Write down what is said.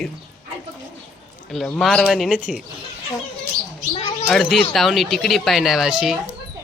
એટલે મારવાની નથી. અડધી તાવની ટીકડી પાઈને આવ્યા છીએ.